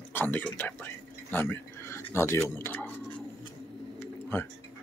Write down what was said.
噛んできよった、やっぱり。なでよう思ったら。はい。